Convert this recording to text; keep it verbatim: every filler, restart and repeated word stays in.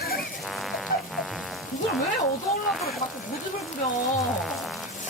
그걸 왜 얻어오려고 자꾸 고집을 부려.